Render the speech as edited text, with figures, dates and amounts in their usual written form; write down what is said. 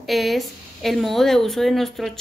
Es el modo de uso de nuestro